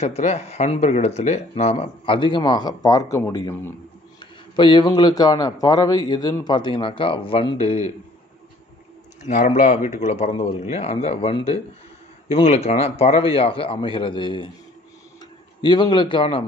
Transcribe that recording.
நட்சத்திர அன்பர்களிடத்திலே நாம் அதிகமாக பார்க்க முடியும். இப்போ இவங்களுக்கான பறவை எதுன்னு பார்த்தீங்கன்னாக்கா வண்டு. நார்மலாக வீட்டுக்குள்ளே பறந்து வரும் இல்லையா, அந்த வண்டு இவங்களுக்கான பறவையாக அமைகிறது. இவங்களுக்கான